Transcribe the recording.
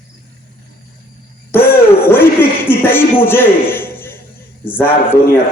তো ওই ব্যক্তিটাই বুঝে যার দুনিয়া।